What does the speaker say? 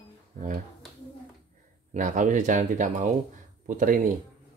Nah, kalau misalnya jalan tidak mau, putar ini.